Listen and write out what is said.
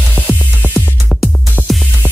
(no speech)